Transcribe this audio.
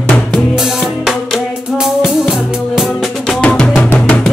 Realize you look that cold. I'm the only one that can warm it.